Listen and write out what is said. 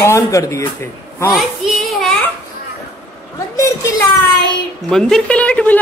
On कर दिए थे। हाँ, ये है मंदिर की लाइट। मंदिर की लाइट भी।